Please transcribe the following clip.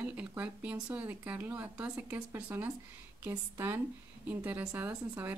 El cual pienso dedicarlo a todas aquellas personas que están interesadas en saber.